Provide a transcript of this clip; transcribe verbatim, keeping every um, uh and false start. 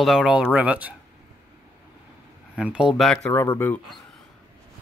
Out all the rivets and pulled back the rubber boot.